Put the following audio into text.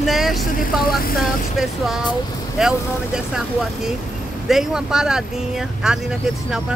Ernesto de Paula Santos, pessoal, é o nome dessa rua aqui. Dei uma paradinha ali naquele sinal para